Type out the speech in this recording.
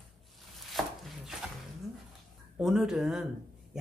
잘라주고요. 오늘은.